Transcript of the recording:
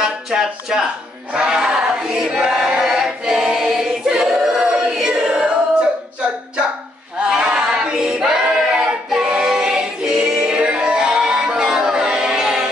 Cha cha. Happy birthday to you. Cha cha cha. Happy birthday, dear Emily.